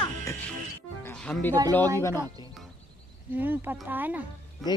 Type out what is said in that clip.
हम भी तो ब्लॉग ही बनाते हैं। पता है ना।